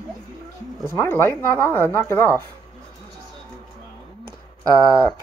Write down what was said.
Is my light not on? I knock it off.